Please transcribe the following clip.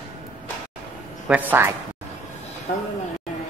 Website. Không, nhưng mà.